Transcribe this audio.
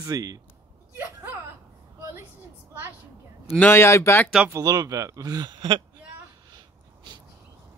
Yeah. Well, at least it didn't splash you again. No, yeah, I backed up a little bit. Yeah.